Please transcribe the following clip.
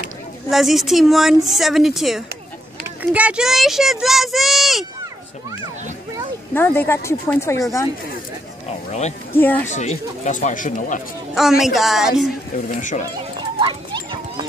Leslie's team won 7-2. Congratulations, Leslie! No, they got 2 points while you were gone. Oh, really? Yeah. See? That's why I shouldn't have left. Oh my God. It would have been a shutout.